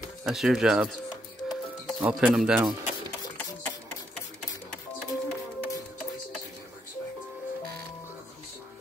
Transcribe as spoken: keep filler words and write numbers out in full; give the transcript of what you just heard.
That's your job. I'll pin them down.